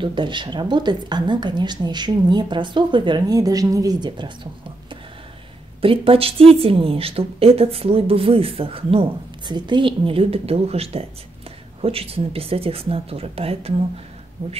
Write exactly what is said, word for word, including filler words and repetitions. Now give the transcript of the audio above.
Дальше работать. Она, конечно, еще не просохла, вернее, даже не везде просохла. Предпочтительнее, чтобы этот слой бы высох, но цветы не любят долго ждать. Хочется написать их с натуры, поэтому, в общем,